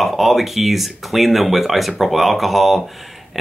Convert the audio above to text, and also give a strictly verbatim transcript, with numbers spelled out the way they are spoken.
Off all the keys, clean them with isopropyl alcohol.